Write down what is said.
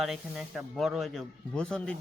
আর এখানে একটা বড় এই যে ভূষন্দির।